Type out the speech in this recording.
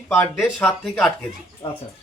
Per day 7 থেকে 8 KG. আচ্ছা।